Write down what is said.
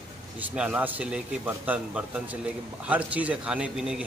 जिसमें अनाज से लेके बर्तन, बर्तन से लेके हर चीज़ है, खाने पीने की।